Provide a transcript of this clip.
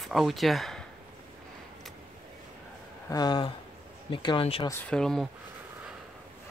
V autě Michelangelo z filmu.